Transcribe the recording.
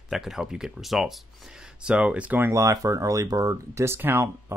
that could help you get results. So it's going live for an early bird discount.